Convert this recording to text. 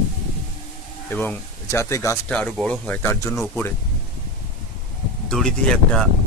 এবং যাতে গাছটা আরো বড় হয় তার জন্য উপরে দড়ি দিয়ে একটা